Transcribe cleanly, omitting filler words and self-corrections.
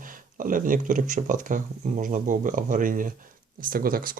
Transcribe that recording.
ale w niektórych przypadkach można byłoby awaryjnie z tego tak.